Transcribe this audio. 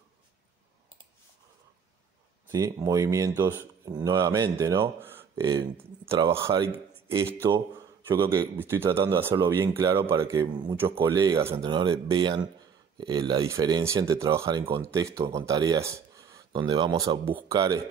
¿Sí? Movimientos nuevamente, ¿no? Trabajar esto, yo creo que estoy tratando de hacerlo bien claro para que muchos colegas o entrenadores vean la diferencia entre trabajar en contexto, con tareas donde vamos a buscar.